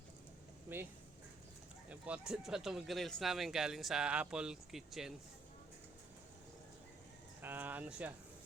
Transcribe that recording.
May imported pa itong grills namin galing sa Apple Kitchen. Ano siya?